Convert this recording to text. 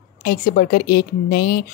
एक से बढ़कर एक नए।